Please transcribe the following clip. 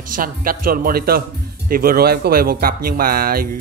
Xanh Castrol Monitor. Thì vừa rồi em có về một cặp nhưng mà